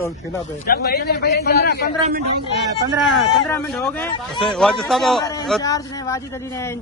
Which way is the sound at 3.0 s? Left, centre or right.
Centre.